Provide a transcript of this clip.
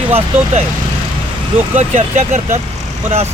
वास्तवता आहे. लोक चर्चा करतात, पण.